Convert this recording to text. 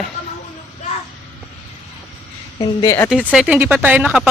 Hindi, Ate Seth, hindi pa tayo nakapag